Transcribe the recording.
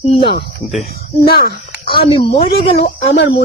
না। দে। না, আমি মরে গেল আমার।